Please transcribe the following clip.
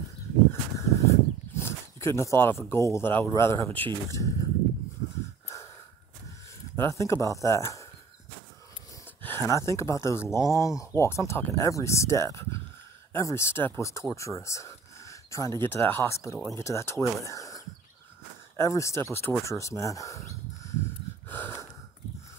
You couldn't have thought of a goal that I would rather have achieved. But I think about that. And I think about those long walks. I'm talking every step. Every step was torturous. Trying to get to that hospital and get to that toilet. Every step was torturous, man.